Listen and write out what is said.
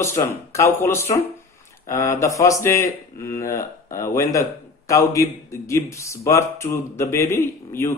Colostrum, cow colostrum. The first day when the cow gives birth to the baby, you